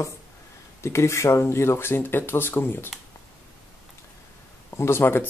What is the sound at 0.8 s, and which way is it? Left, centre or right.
Speech, left.